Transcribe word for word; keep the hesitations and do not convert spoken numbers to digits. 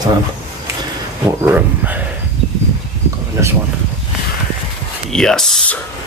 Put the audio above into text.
Time. What room? Go in this one. Yes.